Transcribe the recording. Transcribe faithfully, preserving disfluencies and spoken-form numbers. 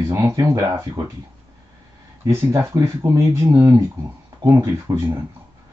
Eu montei um gráfico aqui. E esse gráfico ele ficou meio dinâmico. Como que ele ficou dinâmico?